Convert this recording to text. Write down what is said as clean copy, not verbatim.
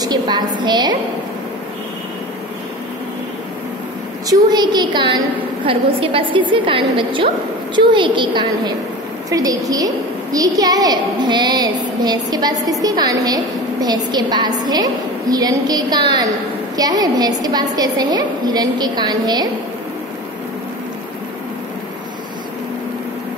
के पास है चूहे के कान। खरगोश के पास किसके कान है बच्चों? चूहे के कान है। फिर देखिए ये क्या है? भैंस। भैंस के पास किसके कान है? भैंस के पास है हिरन के कान। क्या है? भैंस के पास कैसे है? हिरन के कान है।